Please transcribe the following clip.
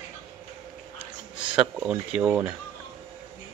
Sub của Onkyo này.